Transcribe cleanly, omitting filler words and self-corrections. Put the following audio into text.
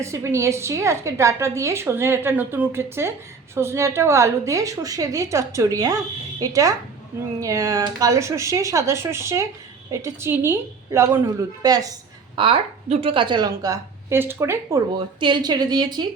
Recipe নিয়ে এসেছি আজকে। ডাঁটা দিয়ে সজনে ডাঁটা নতুন উঠেছে, সজনে ডাঁটা ও আলু দিয়ে সর্ষে দিয়ে চচ্চড়ি। হ্যাঁ, এটা কালো সর্ষে, সাদা সর্ষে, এটা চিনি, লবণ, হলুদ, ব্যাস, আর দুটো কাঁচা লঙ্কা পেস্ট করে করব। তেল ছেড়ে দিয়েছি।